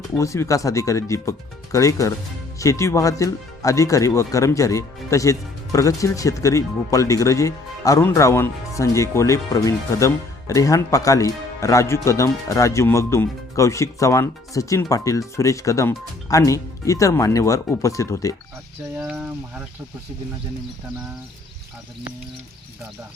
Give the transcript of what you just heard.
ऊस विकास अधिकारी दीपक कळेकर, शेती विभागातील अधिकारी व कर्मचारी तसेच प्रगतशील शेतकरी भोपाल डिग्रजे, अरुण रावण, संजय कोले, प्रवीण कदम, रेहान पकाली, राजू कदम, राजू मगदुम, कौशिक चव्हाण, सचिन पाटील, सुरेश कदम आणि इतर मान्यवर उपस्थित होते. आजच्या या महाराष्ट्र कृषी दिनाच्या निमित्तानं आदरणीय दादा.